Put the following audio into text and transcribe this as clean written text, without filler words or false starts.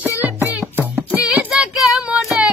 শিল্পী নিজেকে মনে।